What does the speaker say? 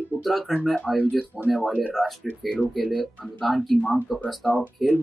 उत्तराखंड में आयोजित होने वाले राष्ट्रीय खेलों के लिए अनुदान की मांग का प्रस्ताव खेल।